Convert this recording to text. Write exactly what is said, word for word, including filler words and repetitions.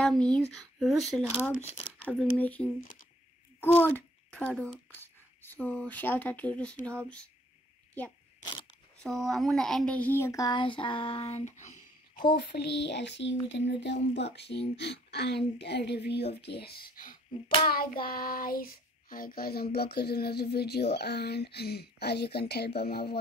That means Russell Hobbs have been making good products. So shout out to Russell Hobbs. Yep. So I'm gonna end it here, guys, and hopefully I'll see you with another unboxing and a review of this. Bye, guys. Hi guys, I'm back with another video, and as you can tell by my voice.